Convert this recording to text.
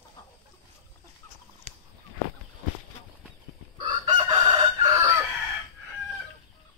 (no speech)